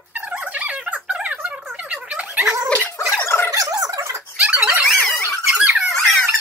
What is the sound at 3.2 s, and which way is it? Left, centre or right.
Gargling, left.